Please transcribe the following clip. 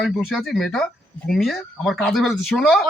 আমি বসে আছি, মেয়েটা ঘুমিয়ে আমার কাঁধে ফেলেছে। শোনো।